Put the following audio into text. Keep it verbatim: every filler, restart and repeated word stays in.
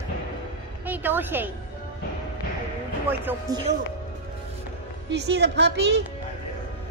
Hey, Dolce. Oh, you are so cute. You see the puppy? I do.